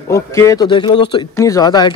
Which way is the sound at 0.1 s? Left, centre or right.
Centre.